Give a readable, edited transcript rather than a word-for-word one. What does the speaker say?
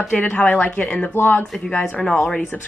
Updated how I like it in the vlogs. If you guys are not already subscribed.